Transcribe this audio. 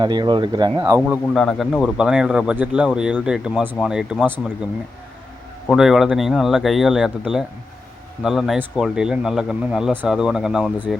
அதிக அளவு இருக்கிறாங்க. அவங்களுக்கு உண்டான கன்று ஒரு 17 ரூபா பட்ஜெட்டில் ஒரு 7 to 8 மாதமான 8 மாதம் இருக்குங்க. கொண்டு போய் வளர்த்துனீங்கன்னா நல்லா கைகால் ஏற்றத்தில் நல்ல நைஸ் குவாலிட்டியில் நல்ல கன்று, நல்ல சாதுவான கன்னாக வந்து சேரும்.